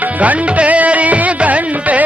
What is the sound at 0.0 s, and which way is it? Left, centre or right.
Music, right.